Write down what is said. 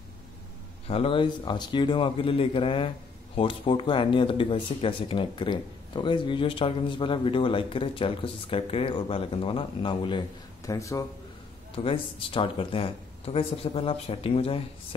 Hello guys, आज की video में आपके लिए लेकर आए हैं हॉटस्पॉट को any other device से कैसे कनेक्ट करें। तो guys, video start करने से पहले वीडियो को लाइक करें, चैनल को सब्सक्राइब करें और बेल आइकन दबाना ना भूलें। Thanks. तो गाइस स्टार्ट करते हैं। तो गाइस सबसे पहले आप सेटिंग में जाएं।